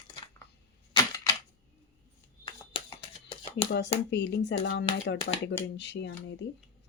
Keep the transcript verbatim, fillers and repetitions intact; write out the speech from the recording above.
మీ person feelings ఎలా ఉన్నాయి third party గురించి అనేది.